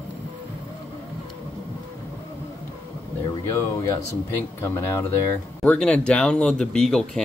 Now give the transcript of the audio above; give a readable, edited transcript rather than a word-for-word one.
There we go, we got some pink coming out of there. We're gonna download the BeagleCam